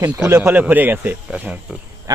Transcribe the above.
ফুলে ফলে ভরে গেছে। কাশীনাথপুর।